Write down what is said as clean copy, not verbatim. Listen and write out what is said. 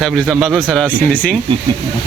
Saiful Islam Badal sir missing.